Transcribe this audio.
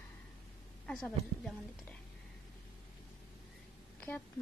Ah, sabar, jangan itu deh. Cat.